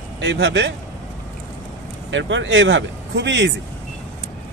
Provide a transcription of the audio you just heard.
এইভাবে, এরপর এইভাবে, খুবই ইজি।